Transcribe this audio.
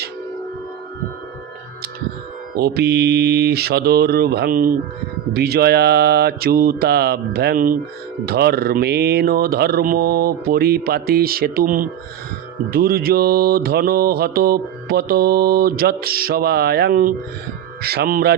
অপি সদর্ভং বিজয়াচ্যুতাভ্যাং ধর্মেন ধর্ম পরিপাতি সেতুম দুর্যোধন হতপত যৎসভায়াং।